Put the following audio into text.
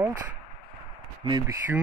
Maybe humid.